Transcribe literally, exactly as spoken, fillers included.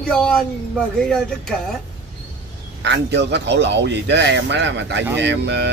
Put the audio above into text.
Do anh mà gây ra tất cả. Anh chưa có thổ lộ gì với em á, mà tại vì em.